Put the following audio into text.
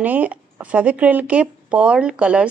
मैंने फेविक्रिल के pearl colour.